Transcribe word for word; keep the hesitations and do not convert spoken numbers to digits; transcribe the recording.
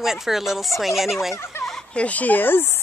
Went for a little swing anyway. Here she is.